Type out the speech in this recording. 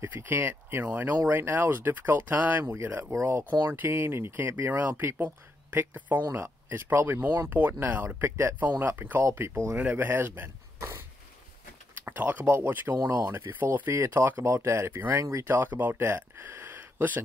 If you can't, I know right now is a difficult time. We're all quarantined and you can't be around people. Pick the phone up. It's probably more important now to pick that phone up and call people than it ever has been. Talk about what's going on. If you're full of fear, talk about that. If you're angry, talk about that. Listen.